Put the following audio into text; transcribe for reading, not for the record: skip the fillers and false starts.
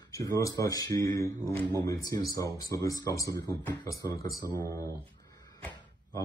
Și în felul ăsta și mă mențin sau slăbesc, am slăbit un pic astfel încât să nu am.